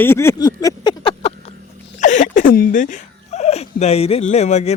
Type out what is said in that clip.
ധൈര്യല്ലേ, എന്ത് ധൈര്യല്ലേ മകൻ?